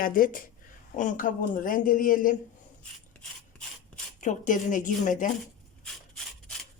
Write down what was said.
Adet. Onun kabuğunu rendeleyelim. Çok derine girmeden.